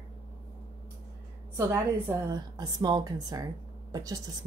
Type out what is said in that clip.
So that is a small concern, but just a small.